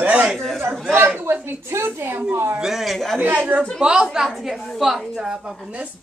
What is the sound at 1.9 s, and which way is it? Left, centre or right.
Speech, right.